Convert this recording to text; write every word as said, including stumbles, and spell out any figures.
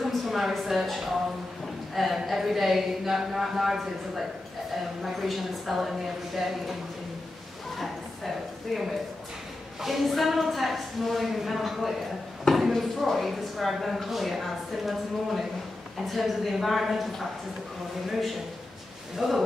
Comes from my research on um, everyday na- na- narratives of like um, migration and spell in the everyday in, in text. So, to begin with, in his seminal text, Mourning and Melancholia, Sigmund Freud described melancholia as similar to mourning in terms of the environmental factors that cause the emotion. In other